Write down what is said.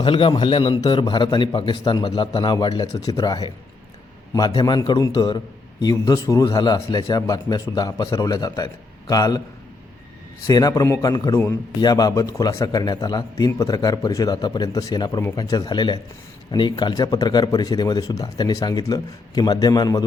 पहलगाम हल्ल्यानंतर भारत आणि पाकिस्तानमधला तणाव वाढल्याचं चित्र आहे. माध्यमांकडून तर युद्ध सुरू झालं असल्याच्या बातम्यासुद्धा पसरवल्या जात आहेत. काल सेनाप्रमुखांकडून याबाबत खुलासा करण्यात आला. 3 पत्रकार परिषद आतापर्यंत सेनाप्रमुखांच्या झालेल्या आहेत आणि कालच्या पत्रकार परिषदेमध्ये सुद्धा त्यांनी सांगितलं की माध्यमांमधून.